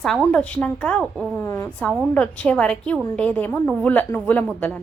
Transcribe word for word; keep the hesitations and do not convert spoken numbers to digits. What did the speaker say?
Sound వచ్చినాక, sound వచ్చే వరకు ఉండేదేమో నువ్వుల నువ్వుల ముద్దలు.